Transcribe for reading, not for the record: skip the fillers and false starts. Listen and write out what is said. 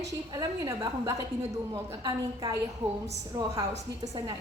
Friendship, alam niyo na ba kung bakit dinudumog ang aming Kaia Homes row house dito sa